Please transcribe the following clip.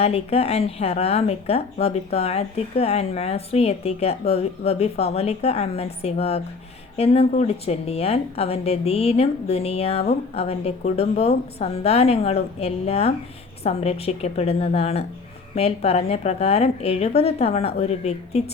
അൻ ഹറാമിക വബിത്വാഅത്തിക അൻ മഅസിയതിക വബിഫളലിക അമ്മൻ സിവാക് എന്നും കൂടി ചൊല്ലിയാൽ അവന്റെ ദീനും ദുനിയാവും അവന്റെ കുടുംബവും സന്താനങ്ങളും എല്ലാം സംരക്ഷിക്കപ്പെടുന്നതാണ്. മേൽപ്പറഞ്ഞ പ്രകാരം 70 തവണ ഒരു വ്യക്തി.